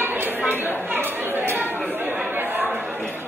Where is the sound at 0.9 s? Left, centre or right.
Right.